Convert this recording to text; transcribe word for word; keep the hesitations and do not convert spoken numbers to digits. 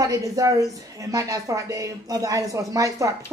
Their desserts and might not start their other items, or might start.